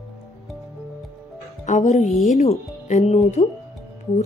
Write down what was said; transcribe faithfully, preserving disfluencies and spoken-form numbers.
ಅವರು ಏನು ಅನ್ನುವುದು.